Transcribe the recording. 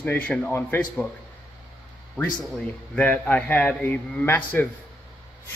Nation on Facebook recently that I had a massive